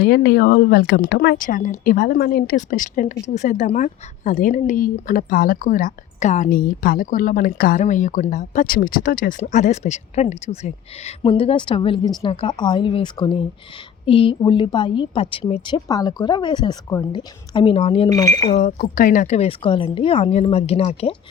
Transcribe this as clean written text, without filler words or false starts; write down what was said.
అండి all, welcome to my channel. ఇవాళ మన ఇంటి స్పెషల్ ఏంటో చూసేద్దామా? అదేనండి మన పాలకూర. కానీ పాలకూరలో మనం కారం వేయకుండా పచ్చిమిర్చితో చేస్తున్నాం, అదే స్పెషల్. రండి చూసేయండి. ముందుగా స్టవ్ వెలిగించినాక ఆయిల్ వేసుకొని ఈ ఉల్లిపాయ, పచ్చిమిర్చి, పాలకూర వేసేసుకోండి. I mean onion cook అయినాక వేసుకోవాలండి, ఆనియన్ మగ్గినాకే.